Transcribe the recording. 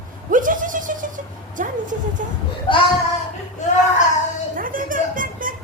ওই যা, যা, যা, যা, যা, যা, যা নিচে যা, যা। যা, যা, যা, যা, যা।